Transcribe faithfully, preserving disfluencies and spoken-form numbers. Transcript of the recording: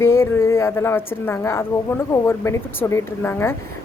வேர் அதெல்லாம் வச்சுருந்தாங்க. அது ஒவ்வொன்றுக்கும் ஒவ்வொரு பெனிஃபிட் சொல்லிகிட்டு இருந்தாங்க.